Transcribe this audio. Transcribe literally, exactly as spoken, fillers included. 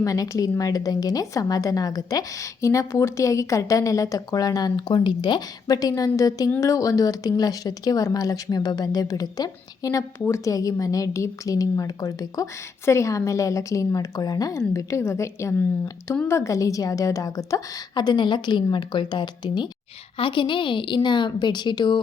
ಮನೆ ಕ್ಲೀನ್ ಮಾಡಿದಂಗೆ ಸಮಾಧಾನ ಆಗುತ್ತೆ. ಇನ್ನು ಪೂರ್ತಿಯಾಗಿ ಕರ್ಟನ್ ಎಲ್ಲ ತಕ್ಕೊಳ್ಳೋಣ ಅಂದ್ಕೊಂಡಿದ್ದೆ, ಬಟ್ ಇನ್ನೊಂದು ತಿಂಗಳು, ಒಂದೂವರೆ ತಿಂಗಳು ಅಷ್ಟೊತ್ತಿಗೆ ವರಮಹಾಲಕ್ಷ್ಮಿ ಹಬ್ಬ ಬಂದೇ ಬಿಡುತ್ತೆ. ಇನ್ನು ಪೂರ್ತಿಯಾಗಿ ಮನೆ ಡೀಪ್ ಕ್ಲೀನಿಂಗ್ ಮಾಡ್ಕೊಳ್ಬೇಕು. ಸರಿ, ಆಮೇಲೆ ಎಲ್ಲ ಕ್ಲೀನ್ ಮಾಡ್ಕೊಳ್ಳೋಣ ಅಂದ್ಬಿಟ್ಟು ಇವಾಗ ತುಂಬ ಗಲೀಜು ಯಾವ್ದ್ಯಾವ್ದು ಆಗುತ್ತೋ ಅದನ್ನೆಲ್ಲ ಕ್ಲೀನ್ ಮಾಡ್ಕೊಳ್ತಾ ಇರ್ತೀನಿ. ಹಾಗೆಯೇ ಇನ್ನು ಬೆಡ್ಶೀಟು.